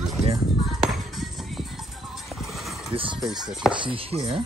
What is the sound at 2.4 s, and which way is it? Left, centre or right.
Horse, centre.